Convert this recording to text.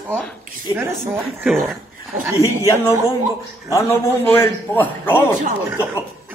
No era això? Que bo. I a no bombo el porro.